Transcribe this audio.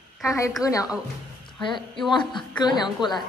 看还有哥娘哦，好像又忘了哥娘过来。